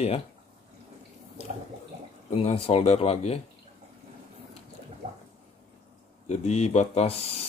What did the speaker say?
Ya, dengan solder lagi. Jadi batas